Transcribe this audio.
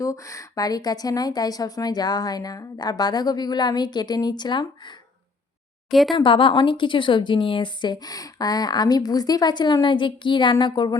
বাড়ির কাছে নয়, তাই সবসময় যাওয়া হয় না। আর বাঁধাকপিগুলো আমি কেটে নিচ্ছিলাম। বাবা অনেক কিছু সবজি নিয়ে এসছে। আমি বুঝতেই পারছিলাম না যে কী রান্না করব।